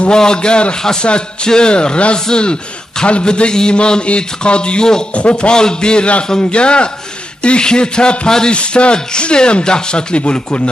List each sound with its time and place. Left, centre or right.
0.0 s a man's voice: centre
8.3 s a sound: centre
8.5 s a man's voice: left